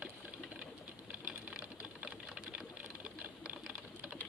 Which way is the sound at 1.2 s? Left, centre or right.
Right.